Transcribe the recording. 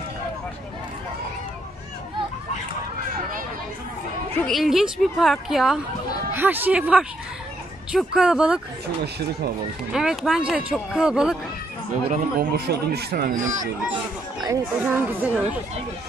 Çok ilginç bir park ya. Her şey var. Çok kalabalık. Çok aşırı kalabalık. Evet, bence çok kalabalık. Ve buranın bomboş olduğunu düşünsene anne, ne güzel olur. Evet, o zaman güzel olur.